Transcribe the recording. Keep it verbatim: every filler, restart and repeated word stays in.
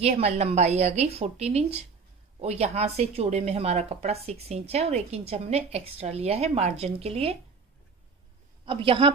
ये हमारी लंबाई आ गई फोर्टीन इंच और यहाँ से चौड़े में हमारा कपड़ा सिक्स इंच है और एक इंच हमने एक्स्ट्रा लिया है मार्जिन के लिए। अब यहाँ।